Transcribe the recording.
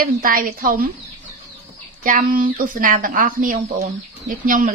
ប៉ុន្តែវាធំចាំទស្សនាទាំងអស់គ្នាបងប្អូននេះខ្ញុំ។